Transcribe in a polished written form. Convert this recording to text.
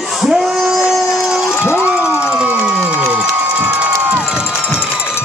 Thomas.